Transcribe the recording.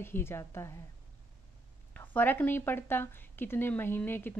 ही जाता है। फ़र्क नहीं पड़ता कितने महीने, कितने।